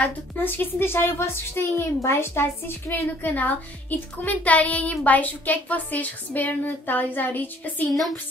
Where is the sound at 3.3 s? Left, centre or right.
Left.